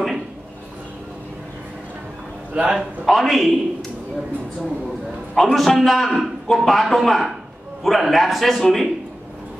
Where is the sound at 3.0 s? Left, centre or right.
Centre.